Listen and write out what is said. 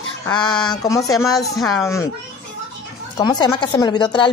¿Cómo se llama? ¿Cómo se llama? Que se me olvidó traer.